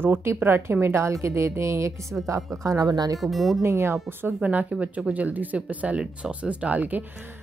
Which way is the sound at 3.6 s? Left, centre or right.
Right.